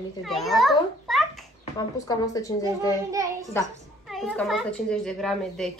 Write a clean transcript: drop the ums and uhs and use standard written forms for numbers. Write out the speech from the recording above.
Litri de apă. Am pus cam 150 de... Da, pus cam 150 de grame de